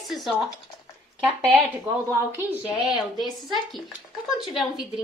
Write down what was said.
Esses, ó, que aperta, igual do álcool em gel, desses aqui. Então, quando tiver um vidrinho